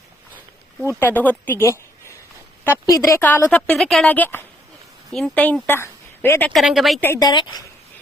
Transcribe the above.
ಊಟದ ಹೊತ್ತಿಗೆ ತಪ್ಪಿದ್ರೆ, ಕಾಲು ತಪ್ಪಿದ್ರೆ ಕೆಳಗೆ. ಇಂತ ಇಂತ ವೇದಕ್ಕ ನಂಗೆ ಬೈತಾ ಇದ್ದಾರೆ.